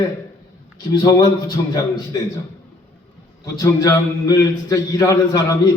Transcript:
김성환 구청장 시대죠. 구청장을 진짜 일하는 사람이.